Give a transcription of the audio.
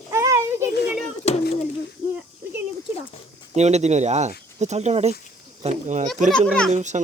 நீ வண்டி தூக்கி வரியா? ஏய், தள்ளிட்டாடா டேய். கிறுக்குன்ற நிமிஷம்.